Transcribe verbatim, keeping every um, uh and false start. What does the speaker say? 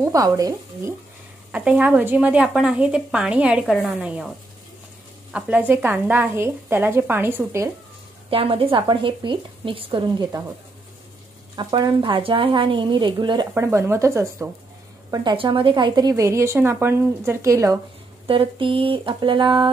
खूप आवडेल. आता ह्या भजीमध्ये आपण आहे ते पाणी ॲड करणार नाही आहोत. आपला जे कांदा आहे त्याला जे पाणी सुटेल त्यामध्येच आपण हे पीठ मिक्स करून घेत आहोत. आपण भाज्या ह्या नेहमी रेग्युलर आपण बनवतच असतो, पण त्याच्यामध्ये काहीतरी व्हेरिएशन आपण जर केलं तर ती आपल्याला.